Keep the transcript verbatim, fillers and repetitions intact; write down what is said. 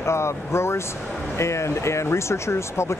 Uh, growers and, and researchers, public.